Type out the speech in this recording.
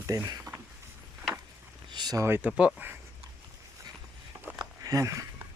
Natin. So ito po. Ayan.